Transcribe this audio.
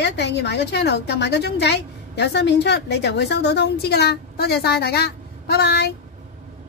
記得訂閱埋個 channel，撳埋個鐘仔，有新片出你就會收到通知噶啦。多謝晒大家，拜拜。